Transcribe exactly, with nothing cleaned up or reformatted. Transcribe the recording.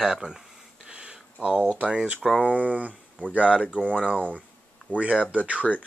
Happen. All things chrome, we got it going on. We have the trick.